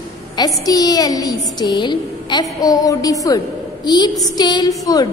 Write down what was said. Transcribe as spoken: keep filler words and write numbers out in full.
S T A L E stale, F O O D food. Eat stale food.